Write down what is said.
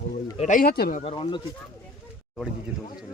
এটাই হচ্ছে ব্যাপার, অন্য কিছু না।